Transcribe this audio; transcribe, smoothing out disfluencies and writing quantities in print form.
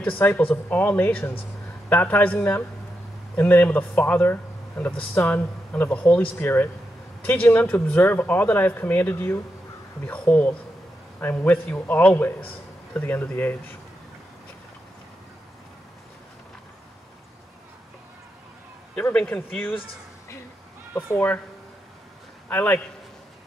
Disciples of all nations, baptizing them in the name of the Father and of the Son and of the Holy Spirit, teaching them to observe all that I have commanded you. And behold, I am with you always to the end of the age. You ever been confused before? I